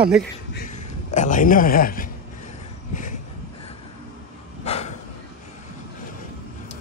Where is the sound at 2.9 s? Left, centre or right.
Left.